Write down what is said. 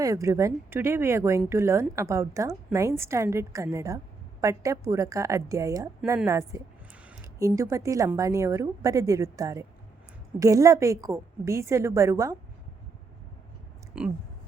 Everyone, today we are going to learn about the 9th standard Kannada ಪಠ್ಯಪೂರಕ ಅಧ್ಯಾಯ ನನ್ನಾಸೆ. ಇಂದುಮತಿ ಲಂಬಾಣಿಯವರು ಬರೆದಿರುತ್ತಾರೆ. ಗೆಲ್ಲಬೇಕು ಬೀಸಲು ಬರುವ.